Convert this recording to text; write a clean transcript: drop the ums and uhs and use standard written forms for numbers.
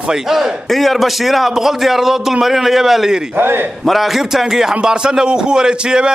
In yar Bashiinaha 100 diyaaradood dulmarinaya baa la yidhi. Maraakiibtaankiiyo xambaarsanna wuu ku wareejiyey baa.